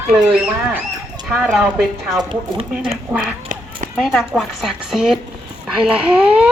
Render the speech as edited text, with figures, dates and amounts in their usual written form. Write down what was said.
เลยว่า ถ้าเราเป็นชาวพุทธอุ้ยแม่นางกวัก แม่นางกวักศักดิ์สิทธิ์ตายแล้